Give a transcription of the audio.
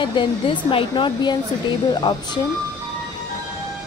Then this might not be a suitable option.